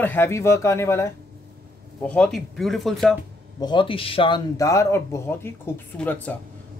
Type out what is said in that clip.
Heavy work आने वाला है, बहुत ही ब्यूटीफुल सा, बहुत ही शानदार और बहुत ही खूबसूरत सा।